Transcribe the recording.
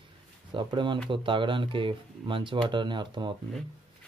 So అప్పుడే మనకు తాగడానికి మంచి వాటర్ అని అర్థమవుతుంది.